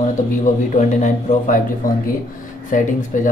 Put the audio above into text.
तो Vivo V29 Pro 5G phone की settings पे।